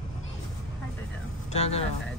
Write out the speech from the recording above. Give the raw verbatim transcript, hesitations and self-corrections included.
क्या कर रहा?